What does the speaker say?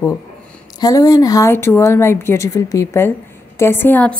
Hello and hi to all my beautiful people, कैसे हैं आप?